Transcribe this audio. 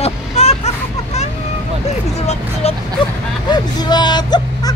Sibat, sibat. Sibat.